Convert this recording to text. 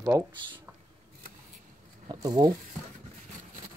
Volts up the wall.